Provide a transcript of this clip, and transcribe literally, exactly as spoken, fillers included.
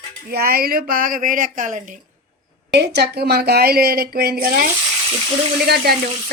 ఈ ఆయిల్ బాగా వేడెక్కాలండి. చక్కగా మనకు ఆయిల్ వేడెక్కువైంది కదా. ఇప్పుడు ఉల్లిగడ్డ అండి.